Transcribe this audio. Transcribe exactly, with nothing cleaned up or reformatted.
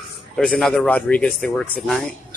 There's another Rodriguez that works at night.